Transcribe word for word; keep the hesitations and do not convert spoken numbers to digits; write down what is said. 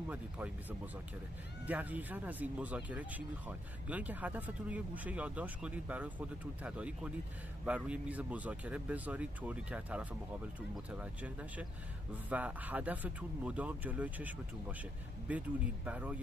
اومدید پای میز مذاکره، دقیقاً از این مذاکره چی می‌خواید، یا اینکه هدفتون رو یه گوشه یادداشت کنید، برای خودتون تداعی کنید و روی میز مذاکره بذارید طوری که طرف مقابلتون متوجه نشه و هدفتون مدام جلوی چشمتون باشه. بدونید برای.